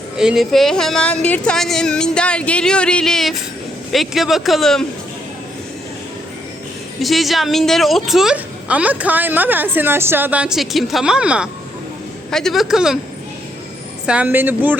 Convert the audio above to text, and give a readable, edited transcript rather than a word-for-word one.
Elif'e hemen bir tane minder geliyor Elif. Bekle bakalım. Bir şey diyeceğim, mindere otur ama kayma, ben seni aşağıdan çekeyim, tamam mı? Hadi bakalım. Sen beni burada.